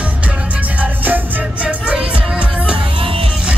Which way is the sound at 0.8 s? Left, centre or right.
Right.